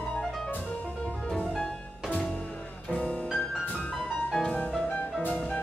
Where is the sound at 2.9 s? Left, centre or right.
Left.